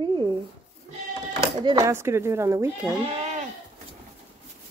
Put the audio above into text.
I did ask her to do it on the weekend.